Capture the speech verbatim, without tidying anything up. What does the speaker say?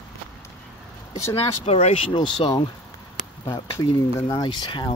It's an aspirational song about cleaning the nice house.